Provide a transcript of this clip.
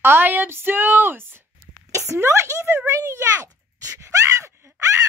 I am Soos! It's not even raining yet! Ah! Ah!